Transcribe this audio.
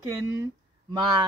Ken maar.